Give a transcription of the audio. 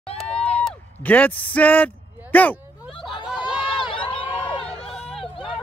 Get set, go!